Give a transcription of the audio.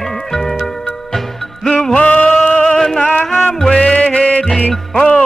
The one I'm waiting for.